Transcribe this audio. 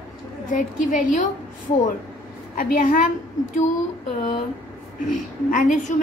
Z की value 4। अब यहाँ 2 -2।